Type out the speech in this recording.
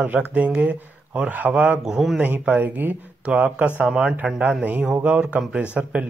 रख देंगे और हवा घूम नहीं पाएगी तो आपका सामान ठंडा नहीं होगा और कंप्रेसर पे।